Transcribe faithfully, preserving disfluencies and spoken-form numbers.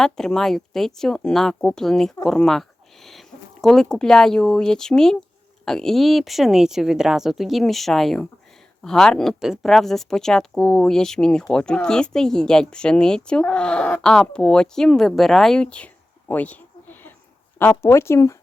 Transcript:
Тримаю птицю на куплених кормах. Коли купляю ячмінь і пшеницю відразу, тоді мішаю. Гарно, правда, спочатку ячмінь не хочуть їсти, їдять пшеницю, а потім вибирають, ой, а потім.